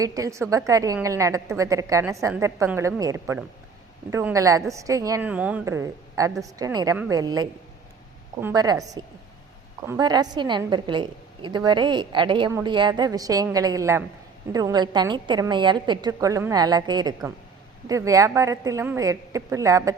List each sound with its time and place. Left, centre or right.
0.0 s a woman's voice: centre